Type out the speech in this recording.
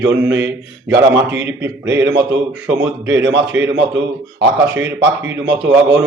জন্যে যারা মাটির পিঁপড়ের মতো, সমুদ্রের মাছের মতো, আকাশের পাখির মতো।